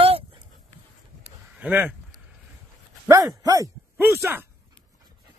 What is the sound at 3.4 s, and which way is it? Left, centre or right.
Speech, right.